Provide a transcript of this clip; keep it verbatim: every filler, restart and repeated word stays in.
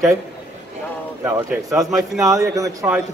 Okay? No, okay. So as my finale, I'm gonna try to